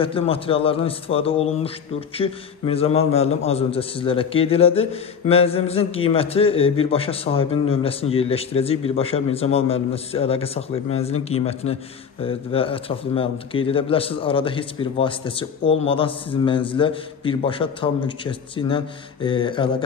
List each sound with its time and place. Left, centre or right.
0.0 s a man's voice: centre